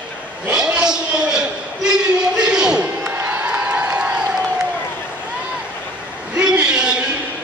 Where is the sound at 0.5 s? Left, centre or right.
Centre.